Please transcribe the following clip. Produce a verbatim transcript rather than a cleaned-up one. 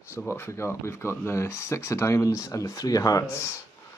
So what have we got? We've got the six of diamonds and the three of hearts.